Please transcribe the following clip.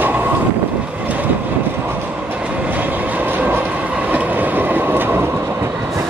(no speech)